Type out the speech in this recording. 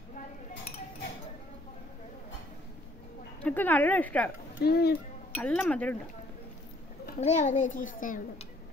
എനിക്ക് നല്ല ഇഷ്ടമാണ്. നല്ല മധുരമുണ്ട്. എനിക്ക് ഇഷ്ടമാണ്.